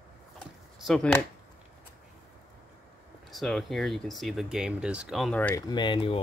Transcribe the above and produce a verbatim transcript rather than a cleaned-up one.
Let's open it. So here you can see the game disc on the right, manual.